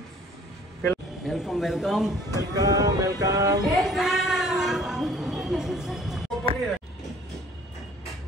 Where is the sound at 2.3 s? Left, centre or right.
Centre.